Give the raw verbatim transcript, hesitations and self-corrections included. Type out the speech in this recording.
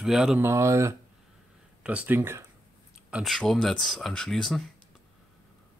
Werde mal das Ding ans Stromnetz anschließen.